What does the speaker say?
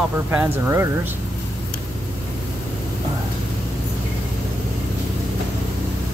Caliper pads and rotors.